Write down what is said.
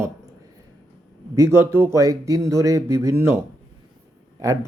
বিগত কয়েকদিন ধরে বিভিন্ন।